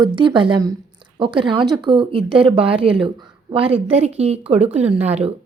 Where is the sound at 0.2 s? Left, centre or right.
Centre.